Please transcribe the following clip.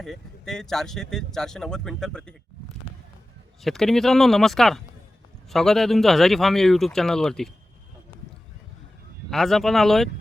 आहे ते 400 ते 490 क्विंटल प्रति हेक्टर. शेतकरी मित्रांनो, नमस्कार. स्वागत आहे तुमचं हजारी फार्म या यूट्यूब चॅनलवरती. आज आपण आलो आहे.